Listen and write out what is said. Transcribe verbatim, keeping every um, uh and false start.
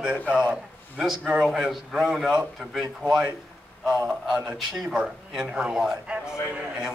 That uh, this girl has grown up to be quite uh, an achiever in her life. Absolutely. And